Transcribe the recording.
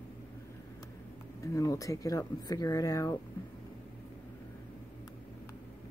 And then we'll take it up and figure it out.